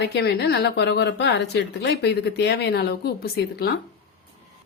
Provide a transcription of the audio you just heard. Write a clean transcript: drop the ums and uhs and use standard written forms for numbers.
அரைக்க வேண்டாம், நல்லா கொரகொரப்பாக அரைச்சி எடுத்துக்கலாம். இப்போ இதுக்கு தேவையான அளவுக்கு உப்பு சேர்த்துக்கலாம்.